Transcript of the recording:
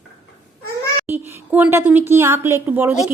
কোনটা তুমি কি আঁকলে একটু বলো দেখি।